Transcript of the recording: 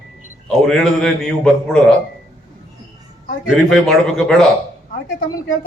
ಅವ್ರು ಹೇಳಿದ್ರೆ ನೀವು ಬರ್ದ್ಬಿಡರ? ವೆರಿಫೈ ಮಾಡ್ಬೇಕಾ ಬೇಡ? ಅದಕ್ಕೆ ತಮ್ಮನ್ನ ಕೇಳ್ತಾ.